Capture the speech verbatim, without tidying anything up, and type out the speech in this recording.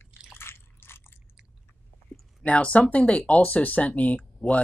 Now, something they also sent me was